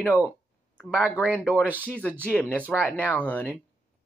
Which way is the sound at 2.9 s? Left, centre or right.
Left.